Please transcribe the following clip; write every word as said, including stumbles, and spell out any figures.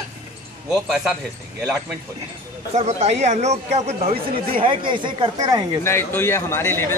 वो पैसा भेज देंगे, अलॉटमेंट हो जाएगा। सर बताइए, हम लोग क्या कुछ भविष्य निधि है कि ऐसे ही करते रहेंगे? नहीं, तो ये हमारे लेवल।